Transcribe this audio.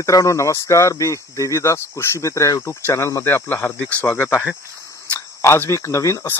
मित्रांनो नमस्कार, मी देवीदास कृषी मित्र या यूट्यूब चॅनलमध्ये आपलं हार्दिक स्वागत आहे. आज मी एक नवीन असा